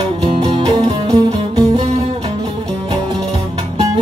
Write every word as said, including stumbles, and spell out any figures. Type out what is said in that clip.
(no speech)